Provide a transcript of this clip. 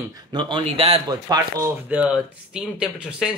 Not only that, but part of the steam temperature sensor.